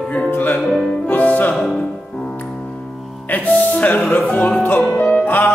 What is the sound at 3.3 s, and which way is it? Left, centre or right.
Music, left.